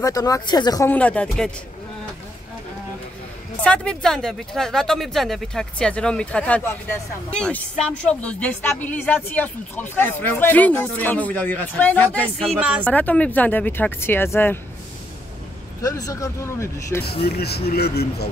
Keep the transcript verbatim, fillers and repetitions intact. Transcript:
ბატონო, აქციაზე ხომ უნდა დადგეთ? სად მიბრძანდებით? რატომ მიბრძანდებით აქციაზე, რომ მითხრათ? ან ის სამშობლოს დესტაბილიზაციას უწყობს ხელს. ვინ უწყობს? რატომ მიბრძანდებით აქციაზე? მთელი საქართველო მიდის. შვილიშვილები მყავს.